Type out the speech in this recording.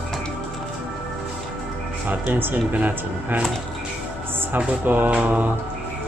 把电线跟它剪开，差不多。